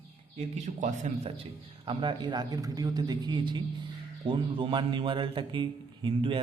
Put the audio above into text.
এর কিছু কোয়েশ্চেন্স আছে। আমরা এর আগের ভিডিওতে দেখিয়েছি কোন রোমান নিউমারালটাকে হিন্দু।